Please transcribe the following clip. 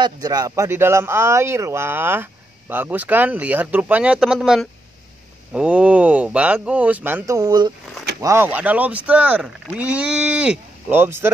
Jerapah di dalam air. Wah, bagus kan? Lihat rupanya teman-teman. Oh, bagus, mantul. Wow, ada lobster. Wih, lobster.